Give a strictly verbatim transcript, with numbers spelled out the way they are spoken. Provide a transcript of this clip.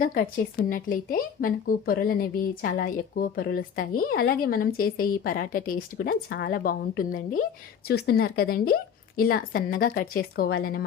Cut చేసుకున్నట్లయితే మనకు పొరలు అనేవి చాలా ఎక్కువ పొరలు వస్తాయి. అలాగే మనం చేసే ఈ పరాటా టేస్ట్ కూడా చాలా బాగుంటుందండి. చూస్తున్నారు కదండి, ఇలా సన్నగా కట్ చేసుకోవాలన్నమాట.